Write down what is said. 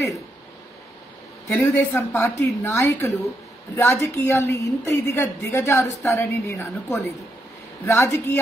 Telugu Desam party నాయకులు రాజకీయాల్ని ఇంత ఇదిగా దిగజారుస్తారని నేను అనుకోలేదు. రాజకీయ.